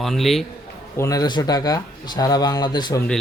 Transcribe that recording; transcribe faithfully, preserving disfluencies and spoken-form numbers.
Only পনেরোশো টাকা, সারা Bangladesh home.